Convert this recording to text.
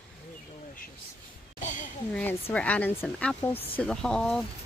They're delicious. All right, so we're adding some apples to the haul.